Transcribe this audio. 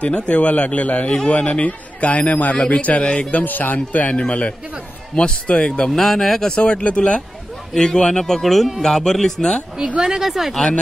ना तेव्हा लागलेला आहे. इग्वानानी काय नाही मारला बिचारा, एकदम शांत ॲनिमल आहे, मस्त एकदम. ना नाही, कसं वाटलं तुला इग्वाना पकडून? घाबरलीस ना? इग्वाना कसं वाटलं?